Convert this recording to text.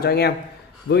Cho anh em. Với.